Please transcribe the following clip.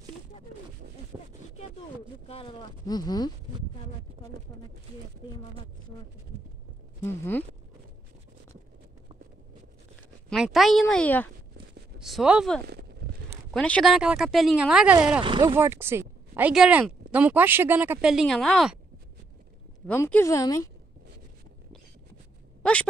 Esse aqui que é do cara lá. Uhum. O cara lá que falou pra nós que tem uma vaca sorte aqui. Uhum. Mas tá indo aí, ó. Sova. Quando eu chegar naquela capelinha lá, galera, ó, eu volto com vocês. Aí, galera, estamos quase chegando na capelinha lá, ó. Vamos que vamos, hein. Oxe,